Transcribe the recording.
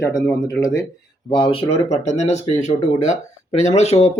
ആയിട്ടാണ് വന്നിട്ടുള്ളത്. അപ്പോൾ ആവശ്യമുള്ളവർ പെട്ടെന്ന് തന്നെ സ്ക്രീൻഷോട്ട് വിടുക. പിന്നെ നമ്മളെ ഷോപ്പ്.